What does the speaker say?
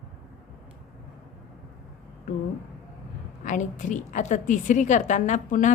2 आणि 3. आता तिसरी करताना पुन्हा.